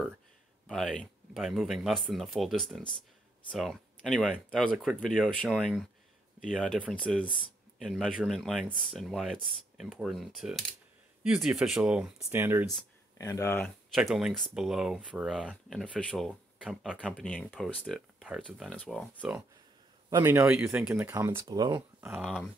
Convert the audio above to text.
By moving less than the full distance. So anyway, that was a quick video showing the differences in measurement lengths and why it's important to use the official standards, and check the links below for an official accompanying post at Pirates with Ben as well. So let me know what you think in the comments below.